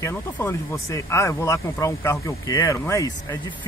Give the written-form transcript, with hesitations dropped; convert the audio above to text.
Eu não tô falando de você, ah, eu vou lá comprar um carro que eu quero, não é isso. É de